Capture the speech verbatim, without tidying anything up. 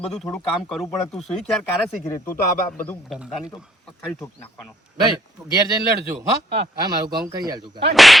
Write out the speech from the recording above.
બધું થોડું કામ કરવું પડે. તું શીખ યાર, કારે શીખી રહી તું તો? આ બા- બધું ધંધાની તો પથારી ઠોકી નાખવાનો. ભાઈ, ઘેર જઈને લડજો. હા હા, મારું કામ કરી આલજો. હા.